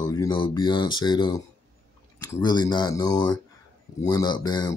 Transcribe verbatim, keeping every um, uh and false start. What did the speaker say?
You know, Beyonce, them really not knowing, went up there and